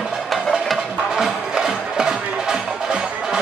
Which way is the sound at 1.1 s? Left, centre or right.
Centre.